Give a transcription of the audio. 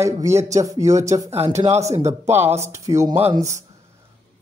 VHF UHF antennas in the past few months.